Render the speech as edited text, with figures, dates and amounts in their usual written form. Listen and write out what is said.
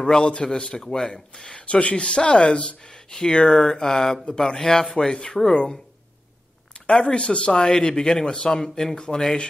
Relativistic way. So she says here, about halfway through, every society beginning with some inclination